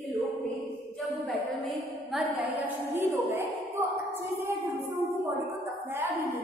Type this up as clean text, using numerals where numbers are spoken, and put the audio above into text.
लोग थे, जब वो बैटल में मर गए या शहीद हो गए तो अच्छे से ढंग से उनकी बॉडी को दफनाया भी नहीं।